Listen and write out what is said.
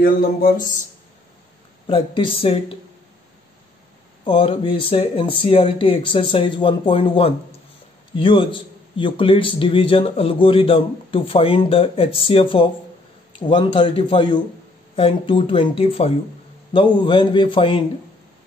Real numbers practice set, or we say NCERT exercise 1.1. Use Euclid's division algorithm to find the HCF of 135 and 225. Now when we find